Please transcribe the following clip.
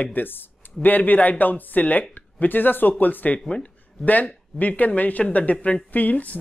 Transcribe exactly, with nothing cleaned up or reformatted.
Like this, where we write down select, which is a S Q L statement. Then we can mention the different fields.